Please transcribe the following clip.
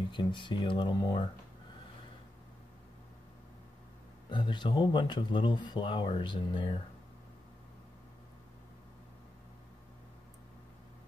You can see a little more. There's a whole bunch of little flowers in there.